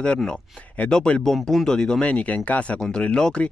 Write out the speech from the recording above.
Paternò e dopo il buon punto di domenica in casa contro il Locri,